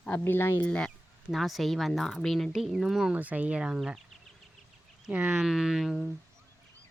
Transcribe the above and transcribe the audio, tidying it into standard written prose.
அப்படிலாம் இல்லை, நான் செய்வேன் தான் அப்படின்னுட்டு இன்னமும் அவங்க செய்கிறாங்க.